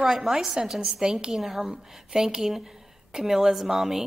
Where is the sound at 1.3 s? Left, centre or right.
Centre.